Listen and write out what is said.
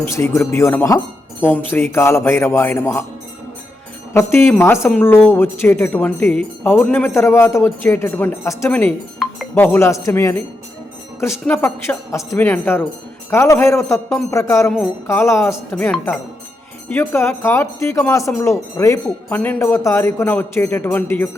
శ్రీ గురుభ్యో నమః. ఓం శ్రీ కాలభైరవాయ నమః. ప్రతి మాసంలో వచ్చేటటువంటి పౌర్ణమి తర్వాత వచ్చేటటువంటి అష్టమిని బహుళ అష్టమి అని, కృష్ణపక్ష అష్టమిని అంటారు. కాలభైరవ తత్వం ప్రకారము కాలాష్టమి అంటారు. ఈ యొక్క కార్తీక మాసంలో రేపు 12వ తారీఖున వచ్చేటటువంటి యొక్క